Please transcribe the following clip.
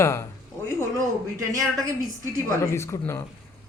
ওই হলো ব্রিটানিয়ার, ওটাকে বিস্কিটই বলে। ওটা বিস্কুট না।